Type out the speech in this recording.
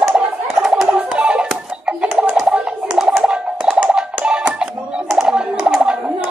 Y yo le hice así y se me hace. No, no.